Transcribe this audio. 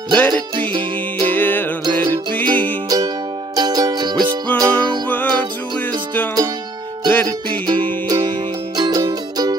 Let it be, yeah, let it be. Whisper words of wisdom, let it be.